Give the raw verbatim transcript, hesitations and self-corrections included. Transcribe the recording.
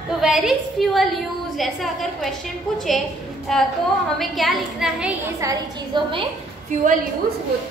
तो where is fuel use, ऐसा अगर क्वेश्चन पूछे तो हमें क्या लिखना है, ये सारी चीज़ों में फ्यूल यूज होता।